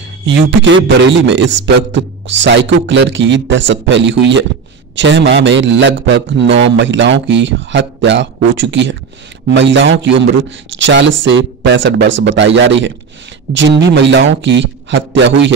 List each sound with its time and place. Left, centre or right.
0.2 s a man's voice: right